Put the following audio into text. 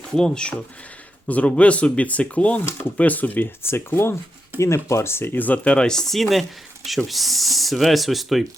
Циклон, що зроби собі циклон, купи собі циклон і не парся. І затирай стіни, щоб весь ось той.